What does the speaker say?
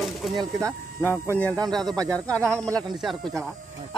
ᱠᱚ ᱧᱮᱞ ᱠᱮᱫᱟ, ᱱᱚᱣᱟ ᱠᱚ ᱧᱮᱞ ᱮᱫᱟ, ᱱᱚᱰᱮ ᱟᱫᱚ ᱵᱟᱡᱟᱨ ᱠᱚ ᱟᱨ ᱦᱟᱸᱜ ᱢᱮᱞᱟ ᱴᱟᱺᱰᱤ ᱥᱮᱫ ᱟᱨ ᱠᱚ ᱪᱟᱞᱟᱜᱼᱟ᱾